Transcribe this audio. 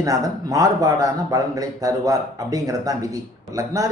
நாதன் மாறுபாடான பலன்களை தருவார் அப்படிங்கிறது தான் விதி. லக்னாதி.